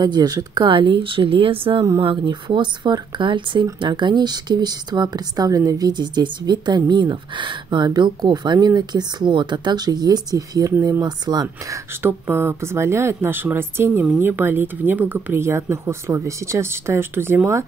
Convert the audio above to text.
Содержит калий, железо, магний, фосфор, кальций. Органические вещества представлены в виде здесь витаминов, белков, аминокислот, а также есть эфирные масла, что позволяет нашим растениям не болеть в неблагоприятных условиях. Сейчас считаю, что зима.